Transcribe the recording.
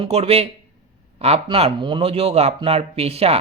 করবে। আপনার মনোযোগ আপনার পেশা।